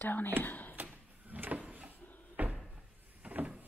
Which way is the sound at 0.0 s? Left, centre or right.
Left.